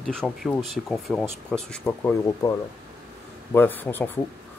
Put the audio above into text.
Des Champions ou c'est conférence presse ou je sais pas quoi, Europa là. Bref, on s'en fout.